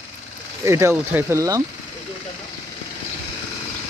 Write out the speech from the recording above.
এটা উঠাই ফেললাম।